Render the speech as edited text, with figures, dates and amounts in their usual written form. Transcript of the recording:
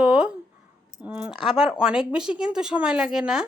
তো আবার অনেক বেশি কিন্তু সময় লাগে না।